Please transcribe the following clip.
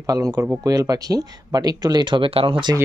পালন করব কোয়েল পাখি, বাট একটু লেট হবে। কারণ হচ্ছে কি,